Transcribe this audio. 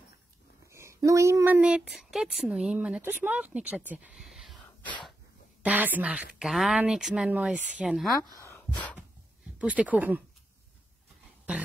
Nur immer nicht. Geht's nur immer nicht. Das macht nichts, Schatzi. Das macht gar nichts, mein Mäuschen, ha? Pustekuchen.